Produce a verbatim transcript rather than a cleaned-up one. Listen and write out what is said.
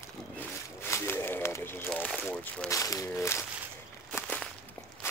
Yeah, this is all quartz right here.